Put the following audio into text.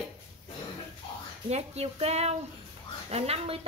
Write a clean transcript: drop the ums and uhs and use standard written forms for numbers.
Dạ chiều cao là 58.